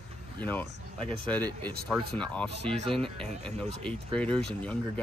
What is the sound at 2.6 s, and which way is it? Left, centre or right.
Speech, centre.